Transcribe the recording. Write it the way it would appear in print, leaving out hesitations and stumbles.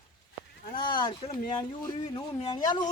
અને પેલું મેણિયું રહ્યું, નું મેણિયાનું.